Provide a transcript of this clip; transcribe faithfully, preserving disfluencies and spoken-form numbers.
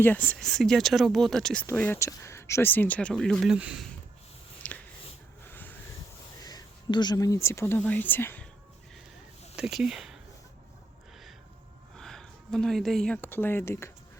Я сидяча робота чи стояча, щось інше люблю. Дуже мені ці подобаються. Такі. Воно йде як пледик.